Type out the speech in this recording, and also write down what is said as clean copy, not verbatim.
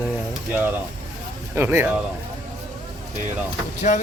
11, 12, 13.